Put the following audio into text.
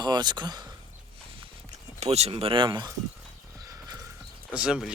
Багацько. Потім беремо землі.